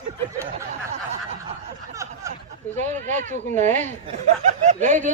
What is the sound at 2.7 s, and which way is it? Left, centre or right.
Speech, right.